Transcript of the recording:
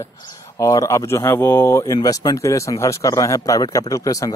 और अब जो है वो इन्वेस्टमेंट के लिए संघर्ष कर रहे हैं, प्राइवेट कैपिटल के लिए संघर्ष।